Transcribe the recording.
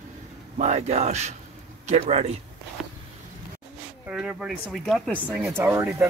My gosh, get ready. All right, everybody, so we got this thing. It's already been